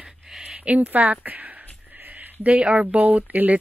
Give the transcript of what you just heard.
In fact, they are both illiterate.